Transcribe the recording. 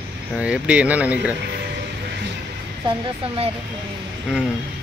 எப்படி என்ன நினைக்கிறேன்? சந்தோஷமா இருக்குது. ம்.